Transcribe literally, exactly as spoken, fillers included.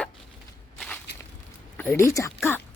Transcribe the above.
എടി ചക്ക.